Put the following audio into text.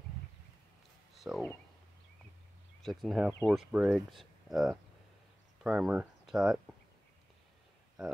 So 6.5 horse Briggs, primer type.